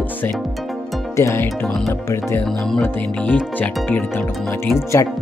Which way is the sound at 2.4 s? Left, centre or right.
Centre.